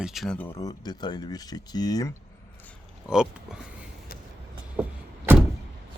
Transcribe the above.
İçine doğru detaylı bir çekeyim. Hop.